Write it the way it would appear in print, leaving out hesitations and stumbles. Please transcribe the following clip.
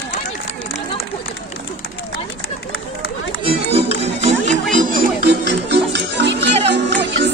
Анечку, она уходит. Анечка тоже уходит. И мы уходим. И Вера уходит.